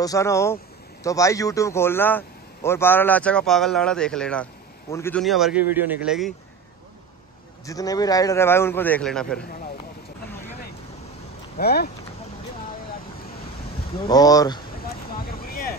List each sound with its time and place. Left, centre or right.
0.0 s a man's voice: centre
7.6 s a man's voice: centre
11.5 s speech: left
14.0 s a man's voice: centre
15.2 s vehicle: left